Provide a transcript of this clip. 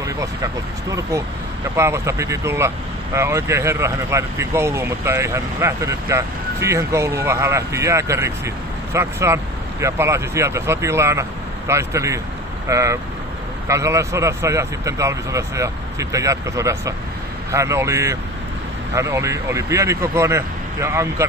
Tuli Vossikakuskiksi Turkuun ja Paavosta piti tulla oikein herra, hänet laitettiin kouluun, mutta ei hän lähtenytkään siihen kouluun, vaan hän lähti jääkäriksi Saksaan ja palasi sieltä sotilaana, taisteli kansalaissodassa ja sitten talvisodassa ja sitten jatkosodassa. Hän oli pienikokoinen ja ankara.